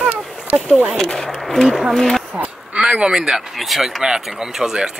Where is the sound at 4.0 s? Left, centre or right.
Centre.